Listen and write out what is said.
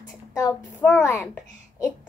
The floor lamp. It